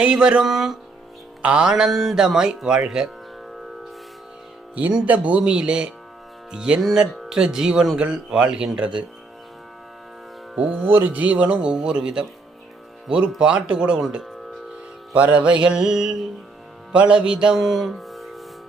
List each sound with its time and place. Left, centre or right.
0.0 s music: centre
0.5 s speech: centre
1.4 s music: centre
1.7 s music: centre
4.7 s speech: centre
6.5 s music: centre
10.8 s speech: right
11.1 s music: right; by 14.3 s centre
15.1 s music: right; by 18.3 s centre